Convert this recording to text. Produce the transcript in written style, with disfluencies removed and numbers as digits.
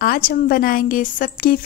आज हम बनाएंगे सबकी।